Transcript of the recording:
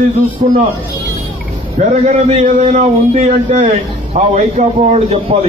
చూసుకున్నా పెరగనిది ఏదైనా ఉంది అంటే ఆ వైకాపా వాళ్ళు చెప్పాలి.